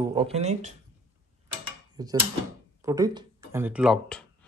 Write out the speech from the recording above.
To open it, you just put it and it locked.